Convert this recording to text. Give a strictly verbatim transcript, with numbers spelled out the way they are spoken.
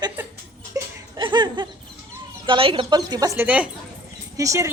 चला, इकडं पंक्ती बसले ते. ही शिरली.